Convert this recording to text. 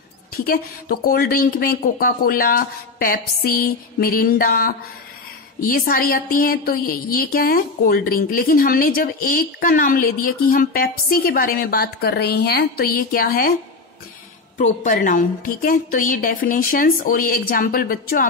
ठीक है, तो कोल्ड ड्रिंक में कोका कोला, पेप्सी, मिरिंडा, ये सारी आती हैं। तो ये क्या है? Cold drink. लेकिन हमने जब एक का नाम ले दिया कि हम पेप्सी के बारे में बात कर रहे हैं, तो ये क्या है? Proper noun. ठीक है, तो ये डेफिनेशंस और ये एग्जाम्पल बच्चों।